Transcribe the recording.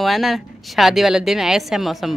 हुआ है ना शादी वाले दिन, ऐसे मौसम।